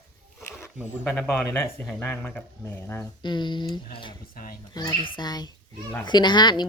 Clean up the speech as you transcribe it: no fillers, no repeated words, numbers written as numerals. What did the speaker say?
มื้อบุญบ้านนาบ่อนี่แหละ สิให้นางมากับแม่นาง หาผู้ชายมา หาผู้ชาย ดึงหลัง คืออาหารนี่